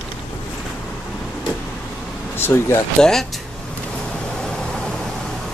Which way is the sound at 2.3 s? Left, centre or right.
Left.